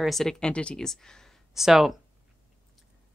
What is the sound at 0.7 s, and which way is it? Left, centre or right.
Speech, centre.